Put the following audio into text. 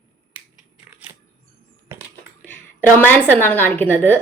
Romance എന്നാണ് കാണിക്കുന്നത്.